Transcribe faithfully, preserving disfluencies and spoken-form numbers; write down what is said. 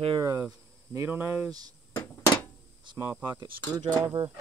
Pair of needle nose, small pocket screwdriver.